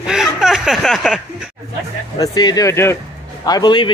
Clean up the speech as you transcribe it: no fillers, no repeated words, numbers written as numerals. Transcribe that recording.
Let's see you do it, dude. I believe in